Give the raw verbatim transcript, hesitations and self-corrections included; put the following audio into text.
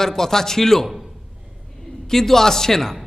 কথা ছিল, কিন্তু আসছে না।